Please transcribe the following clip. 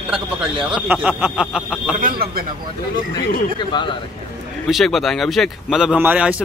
Truck पकड़ लिया होगा पीछे से, वरना 90 ना पहुंचे। लोग नाइट शिफ्ट के बाद आ रखे हैं। अभिषेक बताएंगे। अभिषेक, मतलब हमारे आइस।